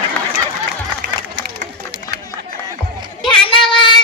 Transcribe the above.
बिहानवा।